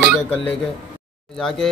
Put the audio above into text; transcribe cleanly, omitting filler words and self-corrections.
के कल लेके जाके।